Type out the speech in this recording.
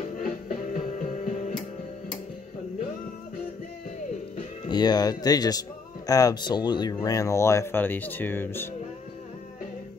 Yeah, they just absolutely ran the life out of these tubes.